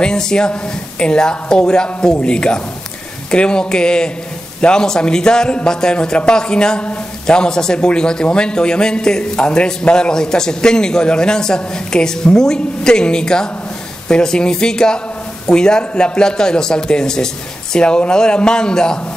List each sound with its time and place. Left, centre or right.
0.0 s a man's voice: centre